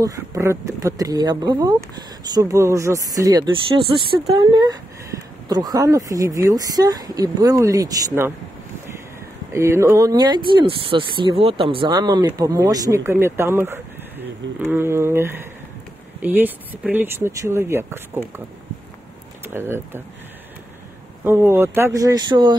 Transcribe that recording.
Потребовал, чтобы уже следующее заседание Труханов явился и был лично. И, ну, он не один, с его там замами, помощниками, там их есть прилично человек, сколько это. Вот. Также еще